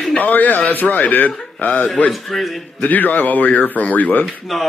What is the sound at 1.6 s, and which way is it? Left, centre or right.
Speech, left.